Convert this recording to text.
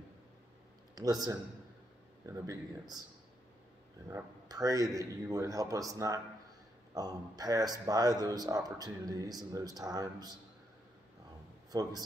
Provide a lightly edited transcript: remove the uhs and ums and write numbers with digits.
Listen in obedience. And I pray that you would help us not pass by those opportunities and those times, focusing